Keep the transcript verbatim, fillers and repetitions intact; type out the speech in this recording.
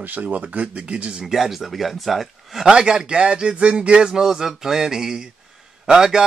To show you all the good, the gadgets and gadgets that we got inside. I got gadgets and gizmos aplenty. I got.